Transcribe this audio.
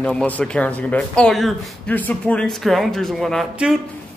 Most of the Karens are gonna be like, oh, you're supporting scroungers and whatnot. Dude,